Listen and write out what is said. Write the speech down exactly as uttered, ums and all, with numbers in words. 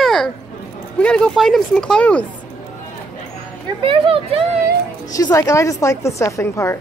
We gotta go find him some clothes. Your bear's all done. She's like, oh, I just like the stuffing part.